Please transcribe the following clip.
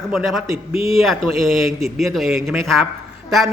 ข้างบนได้เพราะติดเบี้ยตัวเอง ติดเบี้ยตัวเองใช่ไหมครับแต่